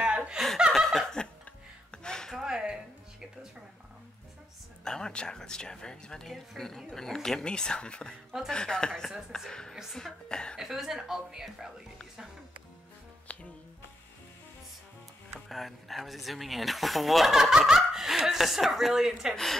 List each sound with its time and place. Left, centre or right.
0.0 s chuckle: centre
0.7 s laughter: centre
1.4 s music: centre
2.4 s music: centre
4.8 s speech: centre
10.6 s a woman's voice: centre
13.3 s music: left
15.4 s speech: centre